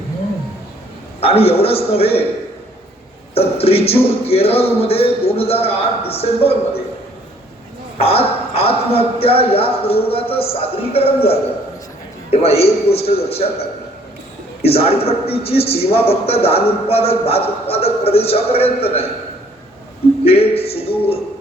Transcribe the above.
आणि एवढंच नव्हे तर त्रिचूर केरळमध्ये 2008 डिसेंबर मध्ये आत्महत्या या प्रयोगाचं सादरीकरण झालं. तेव्हा एक गोष्ट लक्षात आली की झाडपट्टीची सीमा फक्त धान उत्पादक, भात उत्पादक प्रदेशापर्यंत नाही, थेट सुदूर.